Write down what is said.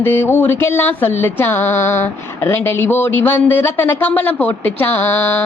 ஊருக்கெல்லாம் சொல்லுச்சான். ரெண்டலி ஓடி வந்து ரத்தன கம்பளம் போட்டுச்சான்.